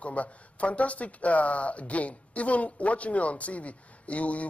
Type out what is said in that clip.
Come back. Fantastic game. Even watching it on TV, you